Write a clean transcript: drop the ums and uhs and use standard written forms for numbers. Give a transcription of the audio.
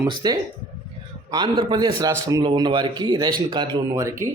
నమస్తే. ఆంధ్రప్రదేశ్ రాష్ట్రంలో ఉన్నవారికి, రేషన్ కార్డులు ఉన్నవారికి.